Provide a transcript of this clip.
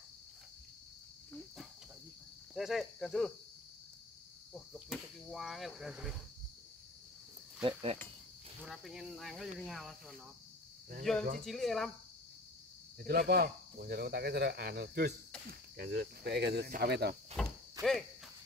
Sik, sik, ganjel. Wah, lho iki wangel ganjel. Sik, sik. Ora pengen angel yo ngawas kono. Iya, cilik Lam. Itu apa? Wong jare otake sere anu dus. Ganjel peke ganjel sawit to. Hei.